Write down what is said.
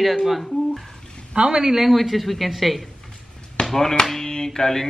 That one. How many languages we can say? Bonne nuit, Καλή.